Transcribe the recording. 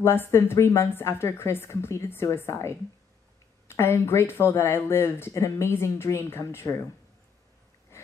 Less than 3 months after Chris completed suicide, I am grateful that I lived an amazing dream come true.